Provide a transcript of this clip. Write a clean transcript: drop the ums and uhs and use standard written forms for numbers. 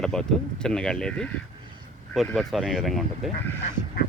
బాతు చిన్నగా వెళ్ళేది. ఫోర్త్ బాత్ స్వరం ఈ విధంగా ఉంటుంది.